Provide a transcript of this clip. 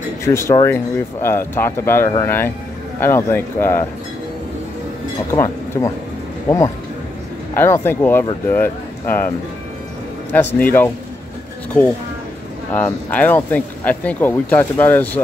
True story. We've talked about it, her and I. I don't think... oh, come on. Two more. One more. I don't think we'll ever do it. That's neato. It's cool. I think what we talked about is...